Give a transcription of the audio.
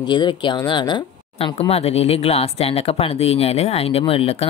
ചെയ്ത് വെക്കാവുന്നതാണ്. നമുക്ക് മതിലിൽ ഗ്ലാസ് സ്റ്റാൻഡൊക്കെ പണിത് കഴിഞ്ഞാൽ അതിന്റെ മുകളിലൊക്കെ.